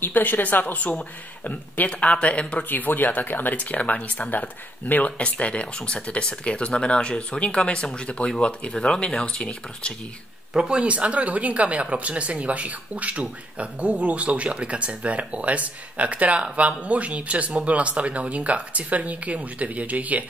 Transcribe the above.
IP68, 5 ATM proti vodě a také americký armádní standard MIL STD 810G. To znamená, že s hodinkami se můžete pohybovat i ve velmi nehostinných prostředích. Propojení s Android hodinkami a pro přenesení vašich účtů Google slouží aplikace Wear OS, která vám umožní přes mobil nastavit na hodinkách ciferníky. Můžete vidět, že jich je.